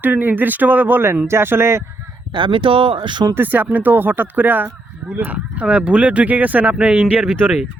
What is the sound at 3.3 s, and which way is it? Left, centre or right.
Speech, right.